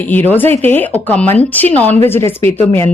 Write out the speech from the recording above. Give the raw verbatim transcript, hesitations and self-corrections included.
ఈ రోజైతే ఒక మంచి నాన్ వెజ్ రెసిపీతో మీ.